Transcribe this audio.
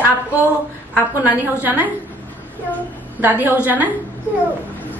आपको नानी हाउस जाना है? No. दादी हाउस जाना है? No.